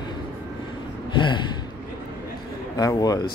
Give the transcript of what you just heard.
That was